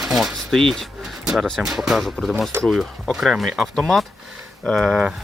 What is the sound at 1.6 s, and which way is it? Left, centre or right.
Speech, centre.